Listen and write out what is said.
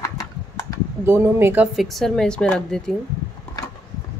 दोनों makeup fixer मैं इसमें रख देती हूँ।